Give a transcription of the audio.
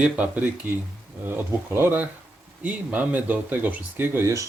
Dwie papryki o dwóch kolorach i mamy do tego wszystkiego jeszcze